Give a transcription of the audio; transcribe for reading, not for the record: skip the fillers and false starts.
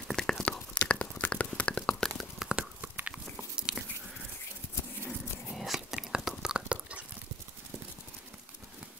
Ты готов, ты готов, ты готов, ты готов, ты готов, ты готов. Если ты не готов, то готовься.